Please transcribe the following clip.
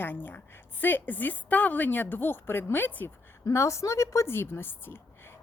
Це зіставлення двох предметів на основі подібності.